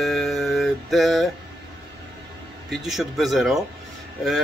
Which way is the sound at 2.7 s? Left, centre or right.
Centre.